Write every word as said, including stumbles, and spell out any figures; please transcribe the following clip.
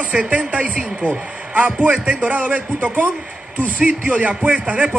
setenta y cinco. Apuesta en dorado bet punto com, tu sitio de apuestas deportivas.